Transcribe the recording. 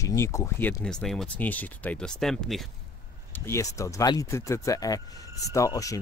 Silniku, jednym z najmocniejszych tutaj dostępnych. Jest to 2 litry TCE, 180.